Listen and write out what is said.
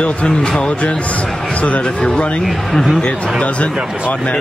Built-in intelligence so that if you're running, it doesn't automatically.